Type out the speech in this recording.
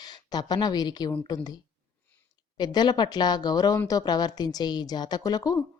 తపన వీరికి ఉంటుంది. పెద్దల పట్ల గౌరవంతో ప్రవర్తించే ఈ జాతకులకు.